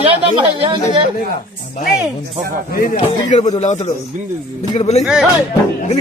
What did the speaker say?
ఏందమ్మా, ఏంది? బిందిగడ పోతే అవుతాడు. బిందిగడ పోయి.